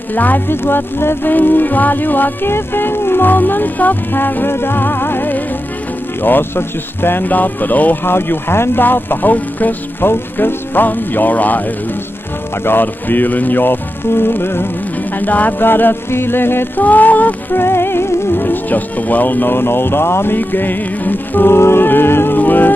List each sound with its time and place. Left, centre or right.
0.1 s speech: left
2.5 s music: left
6.2 s speech: left
8.0 s speech: left
12.6 s music: left
15.1 s music: left
16.8 s speech: left
17.6 s speech: left
20.3 s speech: left
21.5 s music: left
22.4 s music: left